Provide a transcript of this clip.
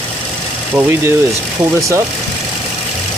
What we do is pull this up.